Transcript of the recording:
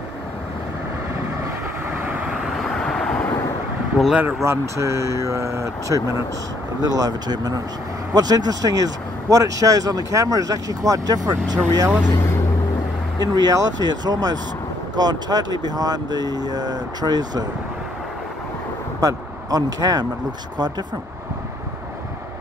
We'll let it run to 2 minutes, a little over 2 minutes. What's interesting is what it shows on the camera is actually quite different to reality. In reality, it's almost gone totally behind the trees there. But on cam, it looks quite different.